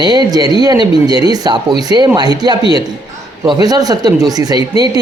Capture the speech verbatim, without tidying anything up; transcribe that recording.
ઝેરી અને બિનઝેરી સાપો વિશે માહિતી આપી હતી. પ્રોફેસર સત્યમ જોશી સહિતની.